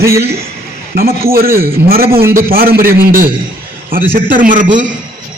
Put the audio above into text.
வகையில் நமக்கு ஒரு மரபு உண்டு, பாரம்பரியம் உண்டு. அது சித்தர் மரபு.